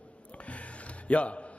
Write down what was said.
Ja.